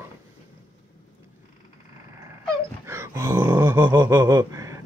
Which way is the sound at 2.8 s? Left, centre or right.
Centre.